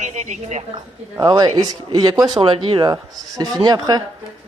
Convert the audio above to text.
Ah ouais, il y a quoi sur l'Allier là? C'est fini après?